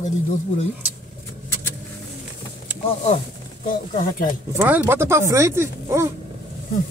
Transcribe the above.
De idoso por aí. Ó, ó, o carro atrás. Vai, bota pra frente. Ó.